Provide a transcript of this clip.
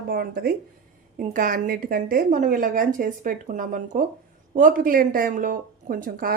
బాగుంటుంది. ఇంకా అన్నిటికంటే మనం ఇలాగాని చేసి పెట్టుకున్నాం అనుకో, ఓపిక లేని టైంలో కొంచెం కారం.